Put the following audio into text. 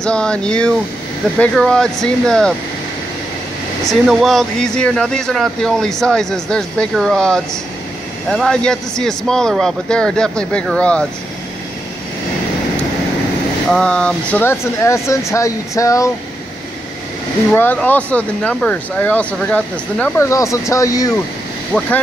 On you. The bigger rods seem to weld easier. Now these are not the only sizes. There's bigger rods, and I've yet to see a smaller rod, but there are definitely bigger rods. So that's in essence how you tell the rod. Also the numbers, I also forgot this. The numbers also tell you what kind